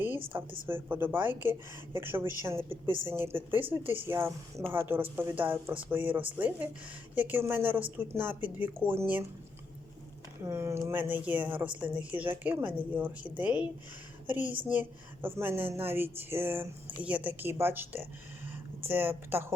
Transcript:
Ставте свої вподобайки. Якщо ви ще не підписані, підписуйтесь. Я багато розповідаю про свої рослини, які в мене ростуть на підвіконні. У мене є рослини хижаки, в мене є орхідеї різні. В мене навіть є такі, бачите, це.